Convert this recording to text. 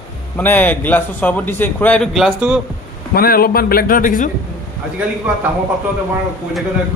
মানে গিলাচটো চৰ্বত দিছে। খুৰা, এইটো গিলাচটো মানে অলপমান বেলেগ ধৰণৰ দেখিছোঁ। আজিকালি কিবা তামৰ পাত্ৰত আমাৰ কৈ থাকে নহয়।